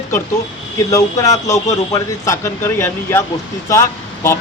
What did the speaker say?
करतो की लवकरात लवकर रुपाली चाकणकर यांनी या गोष्टीचा.